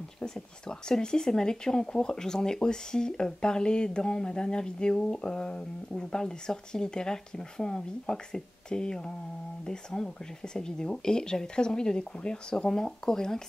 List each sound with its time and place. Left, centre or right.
0.2 s speech: centre